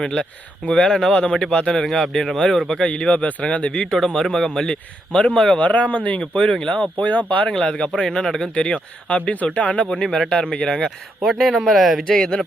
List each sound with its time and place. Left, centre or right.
0.0 s speech: left
2.8 s speech: left
4.1 s speech: centre
4.7 s speech: left
5.5 s speech: left
7.6 s speech: left
8.5 s speech: left
9.8 s speech: centre
10.8 s speech: centre
12.0 s speech: centre